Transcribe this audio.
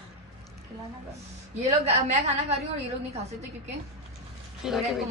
ये लोग, मैं खाना खा रही हूँ और ये लोग नहीं खा सकते क्योंकि।